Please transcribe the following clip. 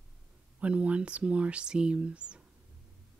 When once more seems.